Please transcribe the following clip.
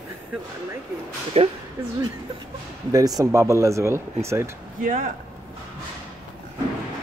I like it. Okay. There is some bubble as well inside. Yeah.